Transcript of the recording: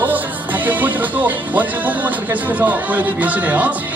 같은 포즈로 또 멋진 퍼포먼스를 계속해서 보여주고 계시네요.